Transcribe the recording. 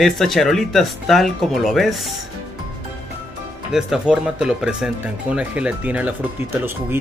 Estas charolitas, tal como lo ves, de esta forma te lo presentan con la gelatina, la frutita, los juguitos.